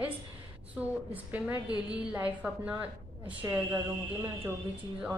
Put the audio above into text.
सो इस पर मैं डेली लाइफ अपना शेयर करूँगी, मैं जो भी चीज़।